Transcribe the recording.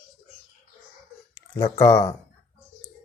แล้วก็